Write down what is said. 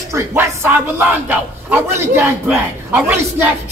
Street, West Side Rolando. I really gang bang. I really snatch.